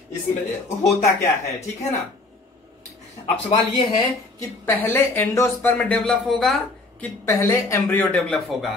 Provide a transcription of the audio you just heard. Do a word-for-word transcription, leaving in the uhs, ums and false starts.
इसमें होता क्या है, ठीक है ना। अब सवाल ये है कि पहले एंडोस्पर्म डेवलप होगा कि पहले एम्ब्रियो डेवलप होगा।